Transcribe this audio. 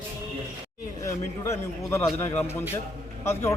মিন্টুরা, আমি উপপ্রধান রাজনা গ্রাম পঞ্চায়েত। আজকে।